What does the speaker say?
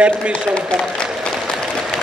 Admission.